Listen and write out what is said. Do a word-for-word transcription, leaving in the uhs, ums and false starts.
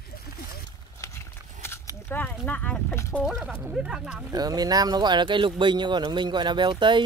Người ta nạ thành phố là bạn không biết đang làm gì. Ở miền Nam nó gọi là cây lục bình, nhưng còn ở mình gọi là bèo tây.